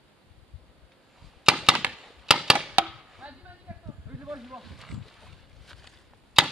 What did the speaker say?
Vas-y, vas-y, Gaston. Oui, c'est bon, je vois.